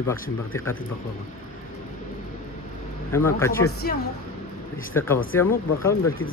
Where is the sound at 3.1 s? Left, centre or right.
Centre.